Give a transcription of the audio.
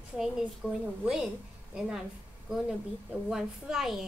Plane is going to win, then I'm going to be the one flying.